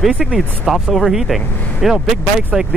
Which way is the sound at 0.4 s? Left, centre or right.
Centre.